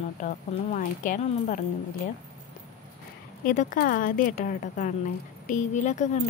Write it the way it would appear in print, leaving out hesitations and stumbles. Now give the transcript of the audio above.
കേട്ടോ. ഒന്നും വാങ്ങിക്കാനൊന്നും പറഞ്ഞൊന്നുമില്ല. ഇതൊക്കെ ആദ്യമായിട്ടാണ് കേട്ടോ കാണുന്നത്. TV-യിലൊക്കെ.